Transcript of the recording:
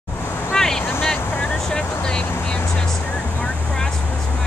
Hi, I'm at Carter Chevrolet in Manchester. Mark Cross was my